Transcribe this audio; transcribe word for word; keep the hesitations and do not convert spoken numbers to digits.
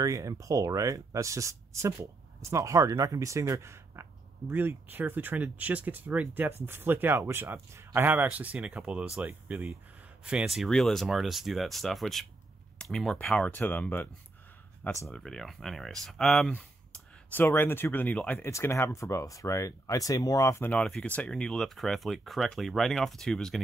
And pull, right? That's just simple. It's not hard. You're not gonna be sitting there really carefully trying to just get to the right depth and flick out, which I, I have actually seen a couple of those like really fancy realism artists do that stuff, which, I mean, more power to them, but that's another video. Anyways, um, so right in the tube or the needle, I, it's gonna happen for both, right? I'd say more often than not, if you could set your needle depth correctly, correctly, writing off the tube is gonna